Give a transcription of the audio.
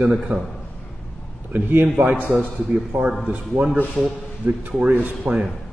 Going to come. And he invites us to be a part of this wonderful, victorious plan.